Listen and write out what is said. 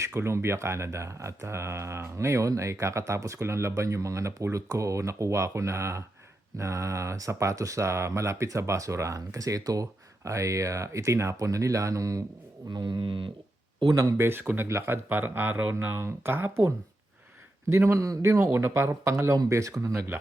Columbia, Canada. At ngayon ay kakatapos ko lang laban yung mga napulot ko o nakuha ko na sapatos sa malapit sa basurahan. Kasi ito ay itinapon na nila nung unang beses ko naglakad, parang araw ng kahapon. Hindi naman una, parang pangalawang beses ko na naglakad.